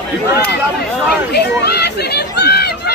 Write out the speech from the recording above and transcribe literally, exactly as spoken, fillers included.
He's